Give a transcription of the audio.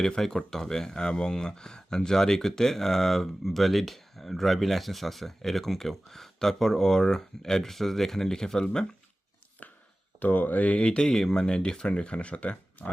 Verify করতে হবে এবং যার ইউকেতে valid driving licence আছে এরকম কেউ। তারপর ওর অ্যাড্রেস এখানে লিখে ফেলবে। তো এইটাই মানে ডিফারেন্ট এখানের সাথে। আর।